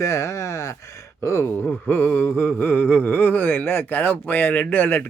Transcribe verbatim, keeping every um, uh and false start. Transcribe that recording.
ஓ என்ன கலப்பைய ரெண்டு அலர்ட்.